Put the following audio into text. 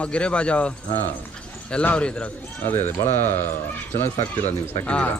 ಗಿರಿಬಾಜ ಎಲ್ಲ ಅವ್ರು ಇದ್ರಾಗ. ಅದೇ ಅದೇ, ಭಾಳ ಚೆನ್ನಾಗಿ ಸಾಕ್ತೀರಾ ನೀವು, ಸಾಕಿದ್ದೀರಾ.